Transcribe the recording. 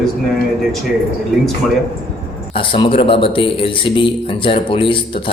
પોલીસને જે છે એ લિંક્સ મળ્યા. આ સમગ્ર બાબતે એલસીબી, અંજાર પોલીસ તથા